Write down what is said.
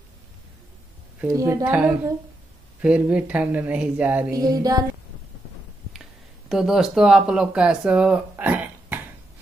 फिर भी ठंड नहीं जा रही है। तो दोस्तों आप लोग कैसे हो?